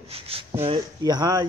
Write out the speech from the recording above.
यहाँ।